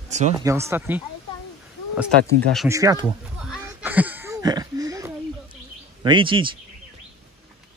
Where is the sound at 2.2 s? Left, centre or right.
Right.